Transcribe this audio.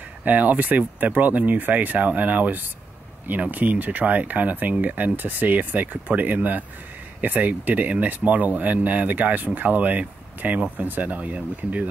Obviously, they brought the NuFace out, and I was, you know, keen to try it kind of thing, and to see if they could put it in the, if they did it in this model. And the guys from Callaway came up and said, oh yeah, we can do